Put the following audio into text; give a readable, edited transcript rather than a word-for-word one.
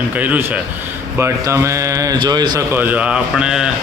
કર્યું છે, બટ તમે જોઈ શકો છો આપણે.